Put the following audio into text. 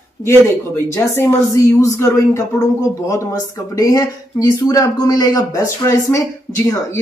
ये देखो भाई, जैसे मर्जी यूज करो इन कपड़ों को, बहुत मस्त कपड़े हैं। ये सूट आपको मिलेगा बेस्ट प्राइस में। जी हाँ, ये।